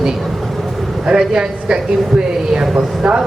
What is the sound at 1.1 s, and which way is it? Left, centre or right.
A woman's voice, right.